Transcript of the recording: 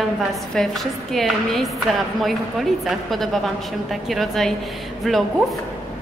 Was we wszystkie miejsca w moich okolicach. Podoba Wam się taki rodzaj vlogów?